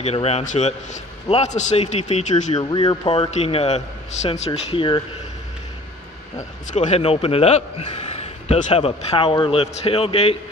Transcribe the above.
Get around to it. Lots of safety features, your rear parking sensors here. Let's go ahead and open it up. It does have a power lift tailgate.